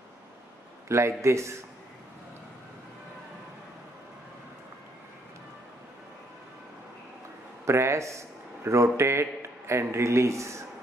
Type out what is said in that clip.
Like this. Press, rotate and release.